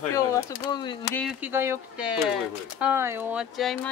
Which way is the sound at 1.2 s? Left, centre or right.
Centre.